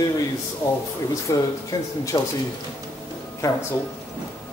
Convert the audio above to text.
Series of, it was for Kensington Chelsea Council.